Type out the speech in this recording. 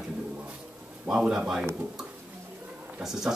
A little while. Why would I buy your book? That's